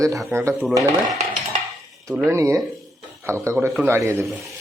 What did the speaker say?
ঢাকনাটা তুলে নেবে, তুলে নিয়ে হালকা করে একটু নাড়িয়ে দেবে।